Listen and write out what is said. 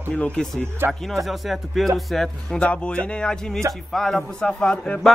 Enlouquecer. Aqui nós é o certo pelo certo, não dá boi nem admite, fala pro safado, é.